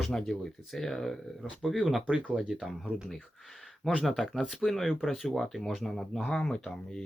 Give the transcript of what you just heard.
Можна ділити. Це я розповів на прикладі там грудних. Можна так над спиною працювати, можна над ногами там і.